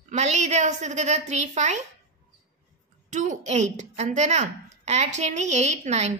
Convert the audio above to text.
మళ్ళీ ఇదే వస్తుంది కదా, 3528 అంతేనా? యాడ్ చేయండి, 8 9.